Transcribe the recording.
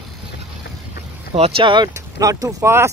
Watch out, not too fast.